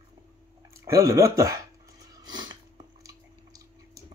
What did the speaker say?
Helvete!